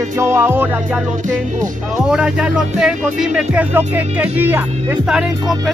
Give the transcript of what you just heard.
Yo ahora ya lo tengo. Ahora ya lo tengo, dime qué es lo que quería. Estar en competencia.